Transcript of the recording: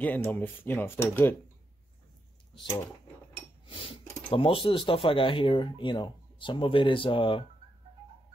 Getting them if, you know, if they're good. So, but most of the stuff I got here, you know, some of it is